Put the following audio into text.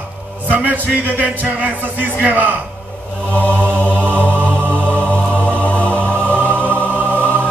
За меч иде ден червен с изгрева.